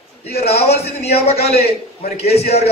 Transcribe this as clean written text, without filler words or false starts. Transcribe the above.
ఇక రావాల్సింది నియామకాలే. మరి కేసీఆర్.